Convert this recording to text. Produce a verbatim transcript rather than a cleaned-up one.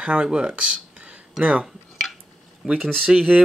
How it works. Now, we can see here.